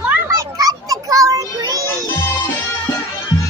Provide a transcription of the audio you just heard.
I got the color green.